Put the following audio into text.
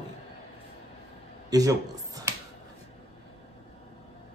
It's yours.